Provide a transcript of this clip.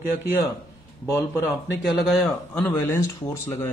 क्या किया, बॉल पर आपने क्या लगाया, अनबैलेंस्ड फोर्स लगाया।